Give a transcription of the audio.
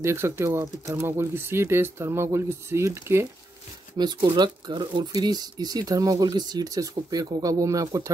देख सकते हो आप, थर्माकोल की सीट है। इस थर्माकोल की सीट के में इसको रख कर और फिर इसी थर्माकोल की सीट से इसको पैक होगा। वो मैं आपको।